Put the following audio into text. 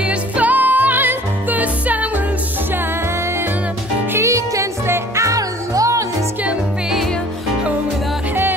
Is fine, the sun will shine. He can stay out as long as can be. Oh, without.